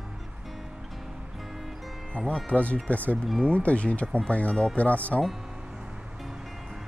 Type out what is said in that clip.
Lá atrás a gente percebe muita gente acompanhando a operação.